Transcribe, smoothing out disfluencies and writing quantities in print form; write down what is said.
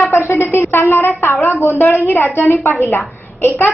परिषदेतील चालणारा सावळा गोंधळही राज्याने पाहिला. एका.